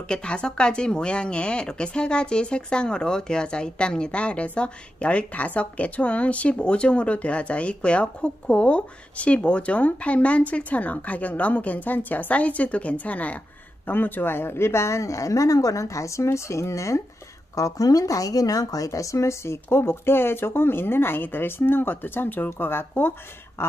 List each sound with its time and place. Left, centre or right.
0.1 s speech: centre; by 17.0 s left
17.6 s speech: left